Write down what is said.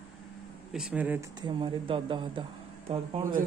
इसमें रहते थे हमारे दादा दादा। दादा कौन?